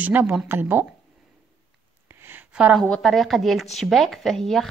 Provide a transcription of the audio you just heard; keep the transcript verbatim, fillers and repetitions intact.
الجناب ونقلبو. فراه هو الطريقة ديال التشباك فهي.